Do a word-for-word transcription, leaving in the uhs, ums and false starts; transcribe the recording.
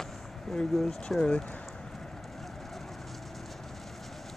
There goes Charlie.